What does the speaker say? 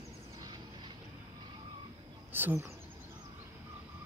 So.